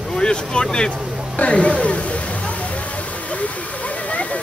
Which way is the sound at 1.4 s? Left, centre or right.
Left.